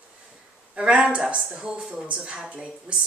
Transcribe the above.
Around us, the hawthorns of Hadleigh whisper.